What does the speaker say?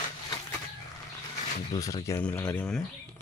दूसरा गियर में लगा दिया मैंने।